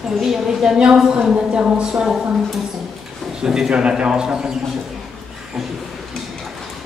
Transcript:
Oui, avec Damien, on fera une intervention à la fin du conseil. Vous souhaitez faire une intervention à la fin du conseil? Ok.